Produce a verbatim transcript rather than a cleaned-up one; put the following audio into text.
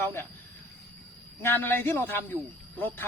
เราเนี่ย งานอะไรที่เราทำอยู่เราท